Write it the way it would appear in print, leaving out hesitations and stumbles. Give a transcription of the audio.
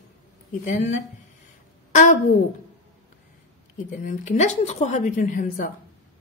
إذا أبو، إذا ما يمكنناش نطقوها بدون همزة.